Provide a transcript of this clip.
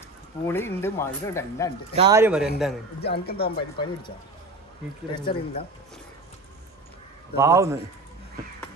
പുളി ഉണ്ട്, മധുരം ഉണ്ട്, എല്ലാം ഉണ്ട്. കാര്യം പറയാം, എന്താണ്? എനിക്കെന്താ പനി പിടിച്ചാ? ടേസ്റ്റ് അറിയുന്നില്ല. പാവുന്ന്.